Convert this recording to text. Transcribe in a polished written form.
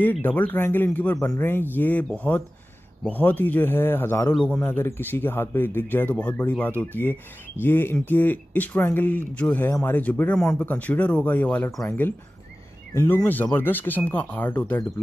ये double triangle इनके ऊपर बन रहे हैं, ये बहुत बहुत ही जो है हज़ारों लोगों में अगर किसी के हाथ पे दिख जाए तो बहुत बड़ी बात होती है। ये इनके इस ट्रायंगल जो है हमारे जुपिटर माउंट पे कंसीडर होगा ये वाला ट्रायंगल। इन लोगों में ज़बरदस्त किस्म का आर्ट होता है।